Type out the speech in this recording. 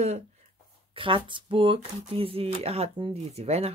Kratzburg, die sie hatten, die sie Weihnachten